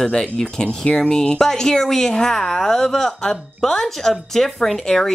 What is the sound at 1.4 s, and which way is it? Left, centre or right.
A woman's voice, centre.